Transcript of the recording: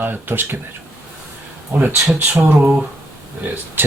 역돌시켜내죠. 올해 최초로.